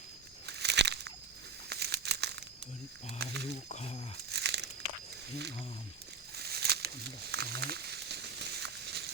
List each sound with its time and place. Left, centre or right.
0.4 s a sound: right
1.7 s crumpling: right
3.2 s speech: right
3.7 s speech: left
4.3 s crumpling: right
6.3 s wild animals: right